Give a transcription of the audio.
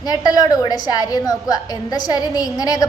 ഞെട്ടലോടുകൂടെ ശാരിയെ നോക്കുക. എന്താ ശാരി നീ ഇങ്ങനെയൊക്കെ?